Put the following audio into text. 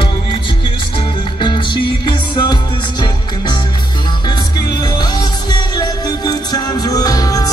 Each kiss to the cheek as soft as jet can see. Let's get lost and let the good times roll.